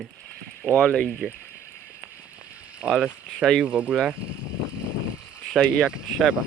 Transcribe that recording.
O, ale idzie. Ale strzelił w ogóle. Strzelił jak trzeba.